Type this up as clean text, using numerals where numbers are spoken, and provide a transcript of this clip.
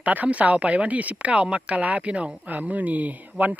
ตัดฮำสาวไปวันที่ 19 มกราพี่น้อง มื้อนี้วัน